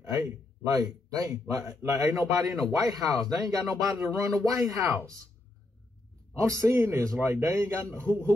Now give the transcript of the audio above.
Hey, like ain't nobody in the White House. They ain't got nobody to run the White House. I'm seeing this. Like, they ain't got who.